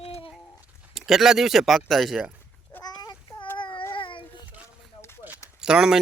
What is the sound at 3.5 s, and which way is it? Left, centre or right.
Child singing, left.